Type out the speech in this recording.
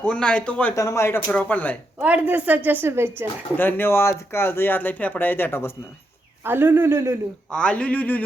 कोण नाही तो वळताना माझ्या टफेरावर पडलाय. वाढदिवसाच्या शुभेच्छा. धन्यवाद. काळज यातला फेफडा आहे त्याटापासून. आलू लुलू लुलू. आलू लुलू.